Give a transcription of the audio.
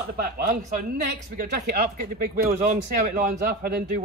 The back one. So next we're going to jack it up, get the big wheels on, see how it lines up, and then do